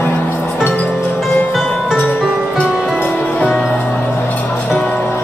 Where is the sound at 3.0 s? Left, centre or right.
Left.